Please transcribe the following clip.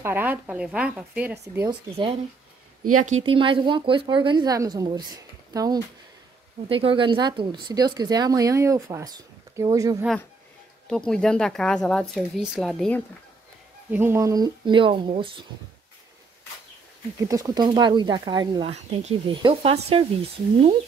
Preparado para levar pra feira, se Deus quiser, né? E aqui tem mais alguma coisa para organizar, meus amores. Então, vou ter que organizar tudo. Se Deus quiser, amanhã eu faço. Porque hoje eu já tô cuidando da casa lá, do serviço lá dentro. E arrumando meu almoço. Aqui tô escutando o barulho da carne lá, tem que ver. Eu faço serviço.